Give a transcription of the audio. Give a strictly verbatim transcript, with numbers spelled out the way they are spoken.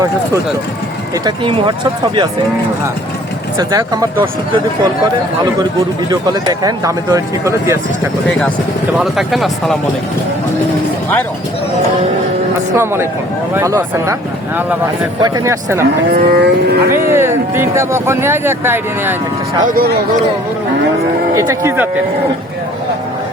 নয়শো চোদ্দ। এটা কি ইমো হোয়াটসঅ্যাপ সবই আছে? হ্যাঁ। আচ্ছা, যাই হোক, আমার দর্শক যদি কল করে, ভালো করে গরু ভিডিও কলে দেখেন, দামে দরে ঠিক হলে দেওয়ার চেষ্টা করে। ঠিক আছে। তো ভালো থাকবেন, আসসালামু আলাইকুম। আসসালামু আলাইকুম, ভালো আছেন না? আল্লাহ। আচ্ছা, কয়টা নিয়ে আসছেন আপনি? আমি তিনটা বকন নিয়ে আইছি, একটা আইডি নিয়ে আইছি। একটা সার। এটা কি জাতের?